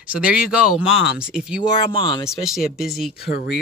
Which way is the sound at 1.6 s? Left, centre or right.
Centre.